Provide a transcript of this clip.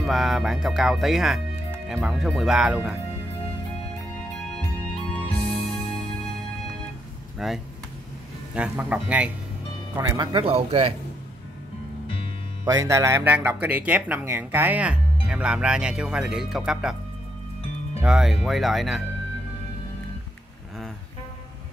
Bản cao cao tí ha. Em bản số 13 luôn nè. Đây. Nè, mắt đọc ngay. Con này mắt rất là ok. Và hiện tại là em đang đọc cái đĩa chép 5.000 cái ha. Em làm ra nha chứ không phải là đĩa cao cấp đâu. Rồi quay lại nè.